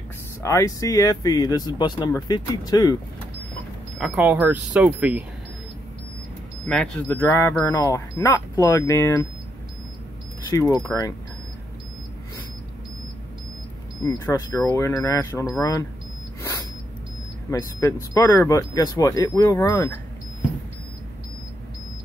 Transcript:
ICFE. This is bus number 52. I call her Sophie. Matches the driver and all. Not plugged in. She will crank. You can trust your old International to run. It may spit and sputter, but guess what? It will run.